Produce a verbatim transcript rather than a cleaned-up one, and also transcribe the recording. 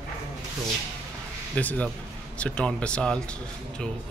So this is a Citroen Basalt जो।